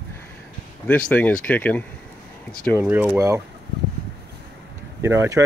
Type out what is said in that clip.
This thing is kicking. It's doing real well. You know, I try